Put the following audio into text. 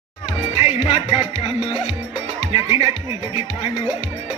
Ai maka kama nyathina chungo gi kanyo.